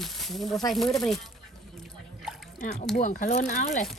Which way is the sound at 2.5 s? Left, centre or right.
Left.